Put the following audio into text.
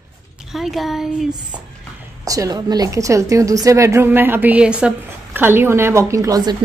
Hi guys, चलो अब मैं लेके चलती हूँ दूसरे बेडरूम में। अभी ये सब खाली होना है वॉकिंग क्लोजेट।